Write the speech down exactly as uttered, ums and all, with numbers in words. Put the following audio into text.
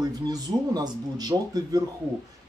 Внизу у нас будет желтый вверху.